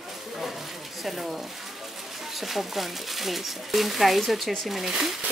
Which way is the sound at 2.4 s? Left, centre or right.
Centre.